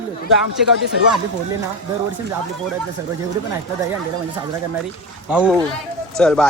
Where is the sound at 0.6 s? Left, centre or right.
Centre.